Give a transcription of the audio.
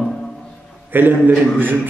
Elemlerin, üzüntülerin.